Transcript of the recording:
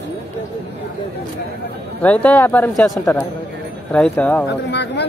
రైతా వ్యాపారం చేస్తుంటారా? రైతా.